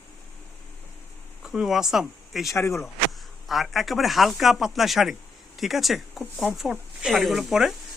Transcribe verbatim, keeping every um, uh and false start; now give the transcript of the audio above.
খুবই ওয়াসাম এই শাড়িগুলো, আর একেবারে হালকা পাতলা শাড়ি, ঠিক আছে? খুব কমফোর্ট শাড়িগুলো পরে।